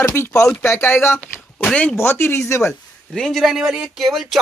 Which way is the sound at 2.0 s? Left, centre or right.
Left.